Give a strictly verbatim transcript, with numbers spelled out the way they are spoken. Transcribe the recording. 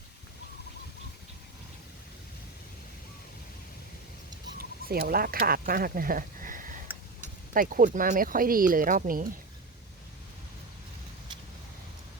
เสียวลากขาดมากนะคะ แต่ขุดมาไม่ค่อยดีเลยรอบนี้